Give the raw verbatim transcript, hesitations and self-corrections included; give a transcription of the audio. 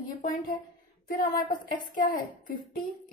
ये पॉइंट है। फिर हमारे पास x क्या है, फिफ्टी।